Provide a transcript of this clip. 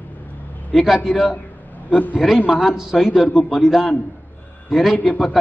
एकातिर यो धेरै महान शहीदहरूको बलिदान, धेरै बेपत्ता।